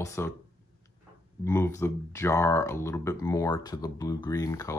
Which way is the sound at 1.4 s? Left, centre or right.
Centre.